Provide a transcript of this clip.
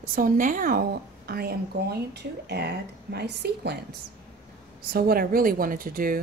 So now I am going to add my sequins. So what I really wanted to do